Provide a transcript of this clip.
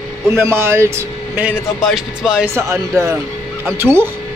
Und wenn man halt, mir hän jetzt auch beispielsweise am Tuch.